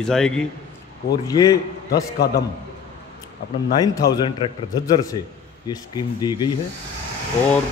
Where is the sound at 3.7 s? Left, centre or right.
Centre.